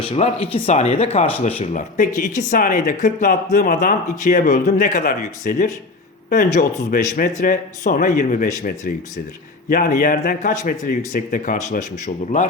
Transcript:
2 saniyede karşılaşırlar. Peki 2 saniyede 40 ile attığım adam 2'ye böldüm. Ne kadar yükselir? Önce 35 metre, sonra 25 metre yükselir. Yani yerden kaç metre yüksekte karşılaşmış olurlar?